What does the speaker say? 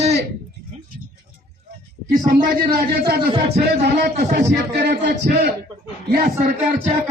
की संभाजी राजाचा जसा छळ झाला तसा शेतकऱ्याचा छळ या सरकारच्या.